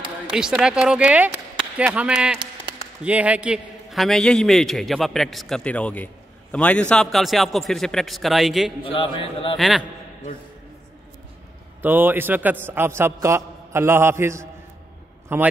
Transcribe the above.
इस तरह करोगे कि हमें ये है कि हमें यही मैच है जब आप प्रैक्टिस करते रहोगे। तो माहिदीन साहब कल से आपको फिर से प्रैक्टिस कराएंगे, है ना। तो इस वक्त आप सबका अल्लाह हाफिज़। हमारी।